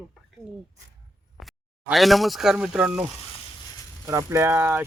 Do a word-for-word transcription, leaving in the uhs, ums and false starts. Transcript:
हाय, नमस्कार मित्रांनो. तर आपल्या.